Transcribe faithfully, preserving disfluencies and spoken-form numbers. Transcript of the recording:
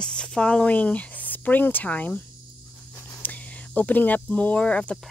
Following springtime, opening up more of the